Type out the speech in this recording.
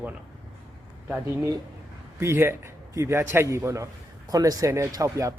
ပေါ့နော်ဒါဒီနေ့ပြီးတဲ့ကြွေပြားချပ်ရေပေါ့နော်86ပြား။